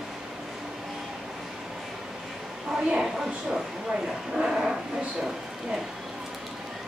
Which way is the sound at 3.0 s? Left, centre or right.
Centre.